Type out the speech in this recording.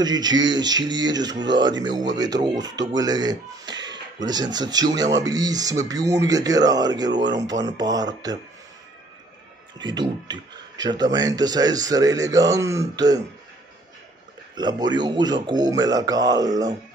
Ciliegie, scusatemi, uva petrosa, tutte quelle sensazioni amabilissime, più uniche che rare, che poi non fanno parte di tutti. Certamente sa essere elegante, laboriosa come la calla.